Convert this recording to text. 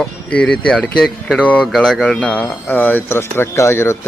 ಈ ರೀತಿ ಅಡಿಕೆ ಕೆಡುವ ಗಳಗಳನ್ನ ಈ ಥರ ಸ್ಟ್ರಕ್ ಆಗಿರುತ್ತೆ.